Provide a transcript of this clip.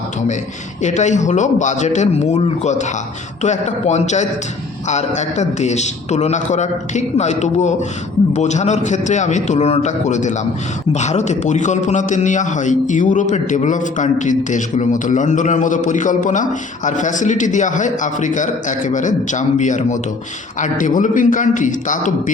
মাধ্যমে। এটাই হলো বাজেটের মূল কথা। তো একটা পঞ্চায়েত আর একটা দেশ তুলনা করা ঠিক নয়, তবুও বোঝানোর ক্ষেত্রে আমি তুলনাটা করে দিলাম। ভারতে পরিকল্পনাতে নেওয়া হয় ইউরোপের ডেভেলপ কান্ট্রির দেশগুলোর মতো, লন্ডনের মতো পরিকল্পনা, আর ফ্যাসিলিটি দেওয়া হয় আফ্রিকার একেবারে জাম্বিয়ার মতো। আর ডেভেলপিং কান্ট্রি তা তো।